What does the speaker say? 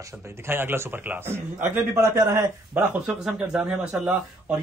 अरशद भाई दिखाएं अगला सुपर क्लास। अगले भी बड़ा प्यारा है, बड़ा खूबसूरत किस्म का डिजाइन है माशाल्लाह। और।